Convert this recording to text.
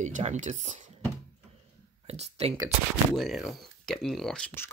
I just think it's cool and it'll get me more subscribers.